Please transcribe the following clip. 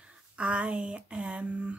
I am